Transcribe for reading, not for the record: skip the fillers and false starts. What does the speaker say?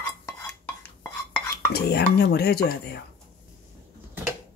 이제 양념을 해줘야 돼요.